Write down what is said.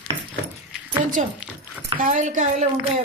కొంచెం కాయలు కాయలు ఉంటాయి.